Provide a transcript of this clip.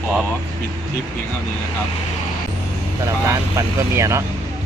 ขอปิดทริปเพียงเท่านี้นะครับ สำหรับร้านปั่นเพื่อเมียเนาะ